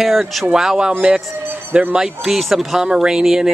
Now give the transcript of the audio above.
Chihuahua mix. There might be some Pomeranian.